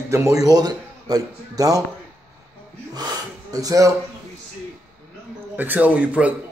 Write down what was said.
The more you hold it, like down, exhale, exhale when you press.